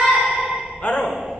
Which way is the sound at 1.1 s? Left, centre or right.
Centre.